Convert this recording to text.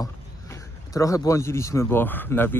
Trochę błądziliśmy, bo